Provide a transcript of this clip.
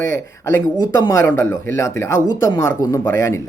അല്ലെങ്കിൽ ഊത്തന്മാരുണ്ടല്ലോ എല്ലാത്തിലും, ആ ഊത്തന്മാർക്കൊന്നും പറയാനില്ല.